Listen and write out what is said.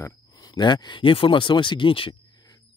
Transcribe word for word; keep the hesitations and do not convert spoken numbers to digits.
Né? E a informação é a seguinte.